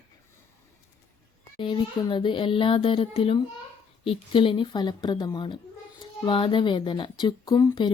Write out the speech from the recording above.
സേവിക്കുന്നത് എല്ലാതരത്തിലും ഇക്കിളിന് ഫലപ്രദമാണ്. വാതവേദന. ചുക്കും.